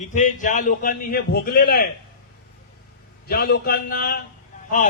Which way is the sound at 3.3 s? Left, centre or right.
Left.